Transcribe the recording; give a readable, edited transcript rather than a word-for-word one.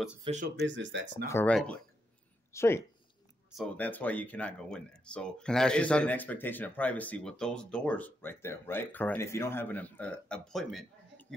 It's official business that's not public. Sweet. So that's why you cannot go in there. So there is an expectation of privacy with those doors right there, right? Correct. And if you don't have an appointment, you